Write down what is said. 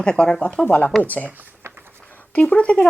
করার কথাও বলা হয়েছে। ত্রিপুরা থেকে।